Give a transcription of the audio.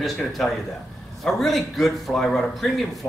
Just going to tell you that. A really good fly rod, a premium fly